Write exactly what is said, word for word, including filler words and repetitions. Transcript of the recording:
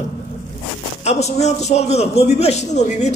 আবু সুফিয়ান তো সওয়াল করে নবী বেশ নবী।